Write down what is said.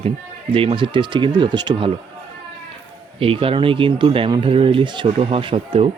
যে এই মাছের টেস্টটি কিন্তু যথেষ্ট ভালো। এই কারণেই কিন্তু ডায়মন্ড হারবার ইলিশ ছোটো হওয়া সত্ত্বেও।